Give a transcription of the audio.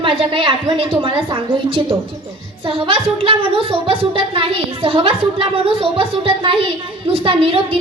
माझ्या काही आठवणी तुम्हाला सांगू इच्छितो. सहवास सुटला म्हणून सोबत सुटत नाही, सहवास सुटला म्हणून सोबत सुटत नाही, नुसता निरोप.